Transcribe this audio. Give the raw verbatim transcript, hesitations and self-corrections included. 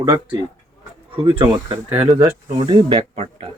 প্রোডাক্টটি খুবই চমৎকার। এটা হলো জাস্ট মোটামুটি ব্যাক পার্টটা।